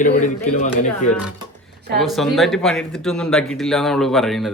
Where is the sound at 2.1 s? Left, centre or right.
Centre.